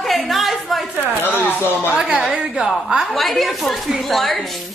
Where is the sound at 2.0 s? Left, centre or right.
Right.